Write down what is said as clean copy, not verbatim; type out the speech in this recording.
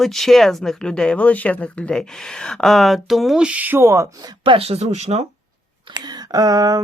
Величезних людей, величезних людей. Тому що, перше, зручно.